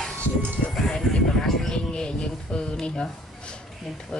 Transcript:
ធ្វើផ្អែមគេបារាំងងាយងាយយើងធ្វើនេះហ៎យើងធ្វើ។